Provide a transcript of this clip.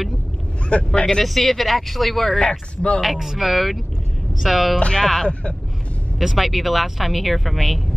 We're gonna see if it actually works. X mode. X mode. So yeah, this might be the last time you hear from me.